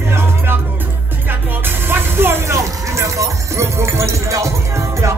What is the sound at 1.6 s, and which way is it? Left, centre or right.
Music, right.